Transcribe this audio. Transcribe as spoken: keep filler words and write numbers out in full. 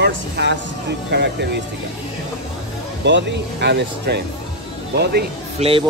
Horse has two characteristics: body and strength. Body, flavor.